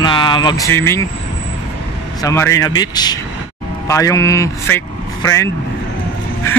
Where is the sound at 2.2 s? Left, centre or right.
Centre.